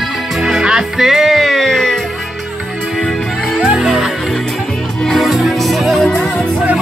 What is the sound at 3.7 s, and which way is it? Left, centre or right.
Music, centre.